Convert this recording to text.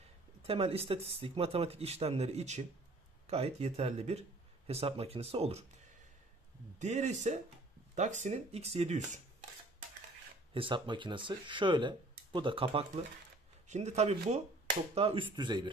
Temel istatistik, matematik işlemleri için gayet yeterli bir hesap makinesi olur. Diğeri ise Daxi'nin X700 hesap makinesi. Şöyle, bu da kapaklı. Şimdi tabii bu çok daha üst düzey bir